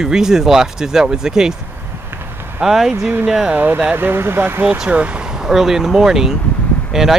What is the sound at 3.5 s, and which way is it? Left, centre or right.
Speech, right.